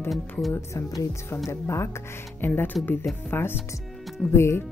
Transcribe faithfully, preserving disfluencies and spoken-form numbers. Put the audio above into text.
Then pull some braids from the back, and that will be the first way.